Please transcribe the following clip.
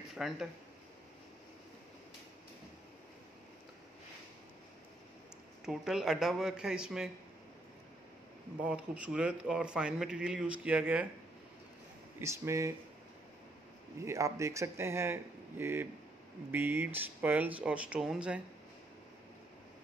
Front है। Total अड्डा work है इसमें, बहुत खूबसूरत और fine material use किया गया है इसमें। ये आप देख सकते हैं, ये बीड्स, पर्ल्स और स्टोन्स हैं।